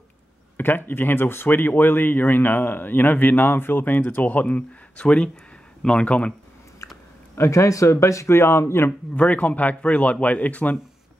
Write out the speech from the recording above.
Okay, if your hands are sweaty, oily, you're in, you know, Vietnam, Philippines, it's all hot and sweaty, not uncommon. Okay, so basically, you know, very compact, very lightweight, excellent.